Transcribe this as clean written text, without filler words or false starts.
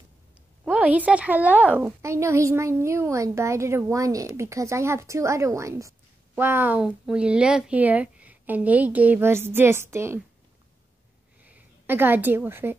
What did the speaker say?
Whoa, he said hello. I know he's my new one, but I didn't want it because I have two other ones. Wow, we live here and they gave us this thing. I gotta deal with it.